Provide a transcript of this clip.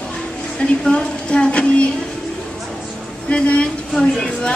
Lollipop Taffy present for you.